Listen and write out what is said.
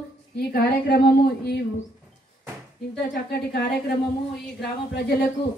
ఈ కార్యక్రమము, ఇంత చక్కటి కార్యక్రమము ఈ గ్రామ ప్రజలకు.